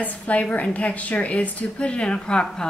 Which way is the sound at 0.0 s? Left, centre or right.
Left.